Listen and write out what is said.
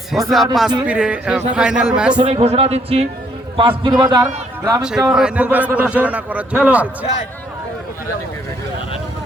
সিসা পাঁচপীরে final match. প্রথমেই ঘোষণা দিচ্ছি, পাঁচপীর বাজার গ্রামীণ টাওয়ার সেই final football match একাদশের পরিচালনা করার জন্য খেলোয়াড়। এসেছি।